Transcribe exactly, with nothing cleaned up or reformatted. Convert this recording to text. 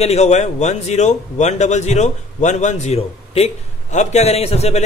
क्या लिखा हुआ है, one zero one double zero one one zero, ठीक। अब क्या करेंगे, सबसे पहले।